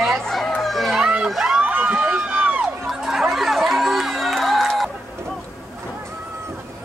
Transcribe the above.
Pass is complete. Breaking tackles.